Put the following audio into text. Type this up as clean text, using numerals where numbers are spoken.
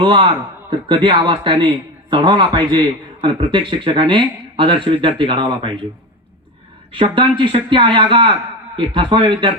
हळुवार तर कधी आवाज त्याने चढवला पाहिजे आणि प्रत्येक शिक्षकाने आदर्श विद्यार्थी घडवला पाहिजे. शब्दांची शक्ती आहे आगाध, हे ठसवावे विद्यार्थी.